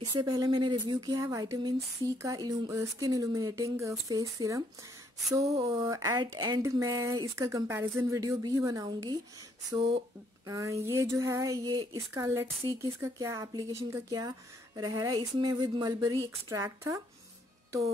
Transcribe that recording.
इससे पहले मैंने रिव्यू किया है विटामिन सी का skin illuminating face serum. So at end मैं इसका कंपैरिजन वीडियो भी बनाऊंगी। सो ये जो है ये इसका let's see कि इसका क्या एप्लीकेशन का क्या रह रहा है। इसमें with mulberry extract था, तो।